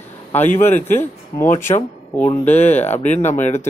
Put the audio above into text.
இவருக்கு மோட்சம் உண்டு அப்படின்னு நம்ம எடுத்து.